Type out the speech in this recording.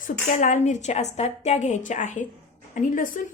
सुक्या लाल मिरच्या असतात त्या घ्यायच्या आहेत आणि लसूण.